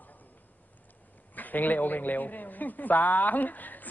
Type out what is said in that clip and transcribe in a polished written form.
เพลงเร็วเพลงเร็ว 3